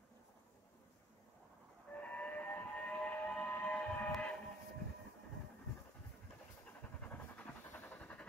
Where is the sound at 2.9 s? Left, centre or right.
Centre.